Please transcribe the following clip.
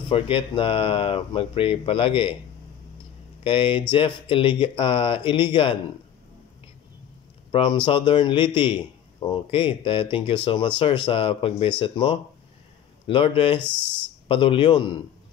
Forget na mag-pray palagi. Kay Jeff Iligan from Southern Leyte. Okay, thank you so much, sir, sa pag-visit mo. Lourdes Padulyon.